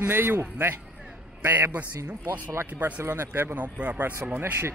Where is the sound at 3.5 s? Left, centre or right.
Right.